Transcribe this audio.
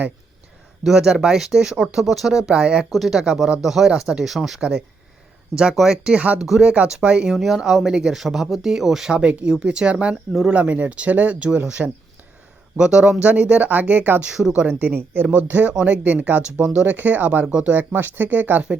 2022-23 অর্থ বছরে প্রায় 1 কোটি টাকা বরাদ্দ হয় রাস্তাটি সংস্কারে, যা কয়েকটি হাত ঘুরে কাজ পায় ইউনিয়ন আওয়ামী লীগের সভাপতি ও সাবেক ইউপি চেয়ারম্যান নুরুল আমিনের ছেলে জুয়েল হোসেন। গত রমজান ঈদের আগে কাজ শুরু করেন তিনি। এর মধ্যে অনেক দিন কাজ বন্ধ রেখে আবার গত এক মাস থেকে কার্পেট।